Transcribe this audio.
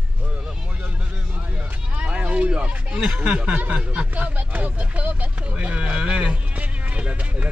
Haya, huyu hapa. Huyu hapa. Toba, toba, toba, toba. Wewe.